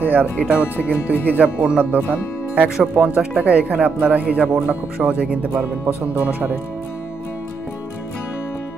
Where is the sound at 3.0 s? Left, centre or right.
Centre.